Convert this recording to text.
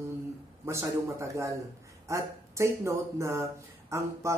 masyadong matagal. At take note na ang